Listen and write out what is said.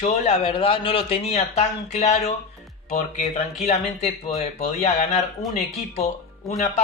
Yo la verdad no lo tenía tan claro porque tranquilamente podía ganar un equipo una.